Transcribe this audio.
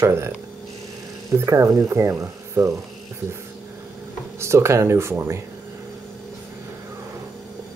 Try that. This is kind of a new camera, so this is still kind of new for me.